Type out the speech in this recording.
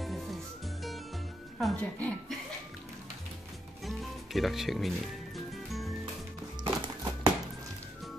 This is from Japan. 記得 check mini。